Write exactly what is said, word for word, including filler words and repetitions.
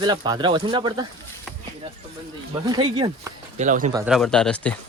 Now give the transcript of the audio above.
પેલા પાદરા વસી ના પડતા, બંધ થઈ ગયા ને. પેલા વસી પાદરા પડતા રસ્તે.